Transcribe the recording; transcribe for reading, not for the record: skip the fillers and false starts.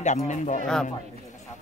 ดำแม่นบ่ ครับ